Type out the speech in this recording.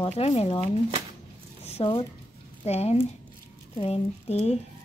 Watermelon. So, 10, 20,